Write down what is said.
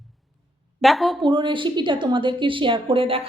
দেখো, পুরো রেসিপিটা তোমাদেরকে শেয়ার করে দেখা।